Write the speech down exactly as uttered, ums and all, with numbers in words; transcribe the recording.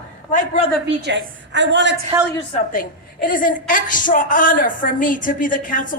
Like Brother Vijay, I want to tell you something. It is an extra honor for me to be the council.